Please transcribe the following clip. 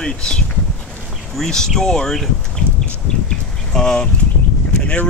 Restored, and they're